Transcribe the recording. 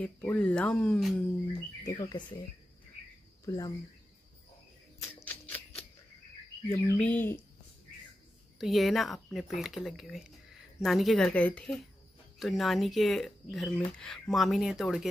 पुलम देखो कैसे है, पुलम यम्मी। तो ये ना अपने पेड़ के लगे हुए, नानी के घर गए थे तो नानी के घर में मामी ने तोड़ के।